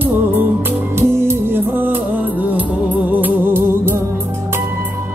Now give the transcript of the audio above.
ये हाल होगा।